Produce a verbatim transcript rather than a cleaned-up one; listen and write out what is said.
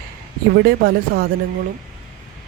ഇവിടെ പല സാധനങ്ങളും.